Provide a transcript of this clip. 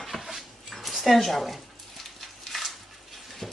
Stężały.